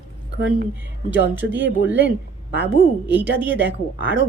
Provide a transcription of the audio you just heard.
যন্ত্র দিয়ে বললেন, বাবু এইটা দিয়ে দেখো আরও।